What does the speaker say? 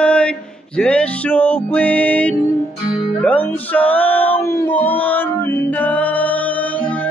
Giêsu Christ đấng sống muôn đời.